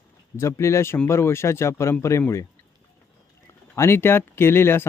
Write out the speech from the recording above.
जपलेल्या 100 वर्षाच्या परंपरेमुळे आणि त्यात केलेल्या.